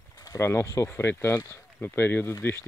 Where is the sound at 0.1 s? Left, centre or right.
Left.